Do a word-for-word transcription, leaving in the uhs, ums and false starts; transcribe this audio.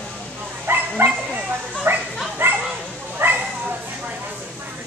When this girl